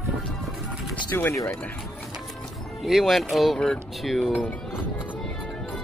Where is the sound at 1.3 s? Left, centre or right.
Left.